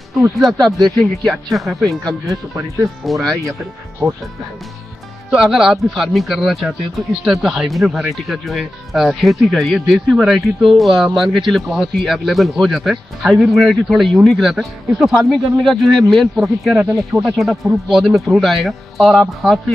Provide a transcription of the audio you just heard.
तो उस हिसाब से आप देखेंगे कि अच्छा खासा इनकम जो है सुपारी से हो रहा है या फिर हो सकता है। तो अगर आप भी फार्मिंग करना चाहते हो तो इस टाइप का हाइब्रिड वैरायटी का जो है खेती करिए। देसी वैरायटी तो मान के चलिए बहुत ही अवेलेबल हो जाता है, हाइब्रिड वैरायटी थोड़ा यूनिक रहता है। इसको फार्मिंग करने का जो है मेन प्रॉफिट क्या रहता है ना, छोटा छोटा फ्रूट पौधे में फ्रूट आएगा और आप हाथ से।